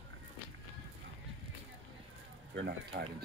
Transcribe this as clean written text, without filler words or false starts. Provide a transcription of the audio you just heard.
They're not tied into.